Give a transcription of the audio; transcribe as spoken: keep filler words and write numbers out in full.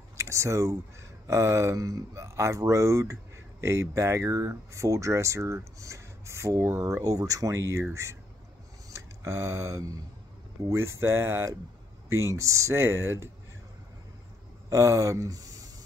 So um, I've rode a bagger full dresser for over twenty years. Um, with that being said, um,